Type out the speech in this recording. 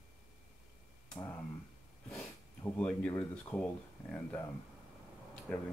Hopefully I can get rid of this cold and everything.